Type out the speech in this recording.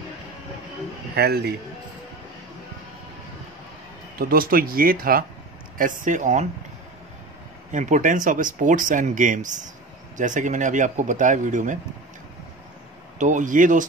healthy. तो दोस्तों ये था essay on importance of sports and games, जैसा कि मैंने अभी आपको बताया वीडियो में। तो ये दोस्तों।